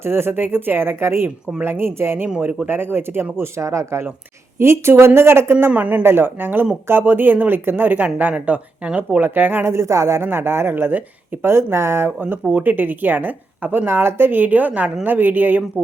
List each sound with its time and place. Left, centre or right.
0.0 s a woman's voice: right
3.6 s speech: right
5.7 s speech: right
6.1 s a woman's voice: right
9.6 s speech: right
10.2 s a woman's voice: right
11.4 s speech: right
12.5 s a woman's voice: right